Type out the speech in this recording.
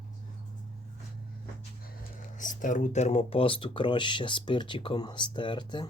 Стару термопасту краще спиртиком стерти.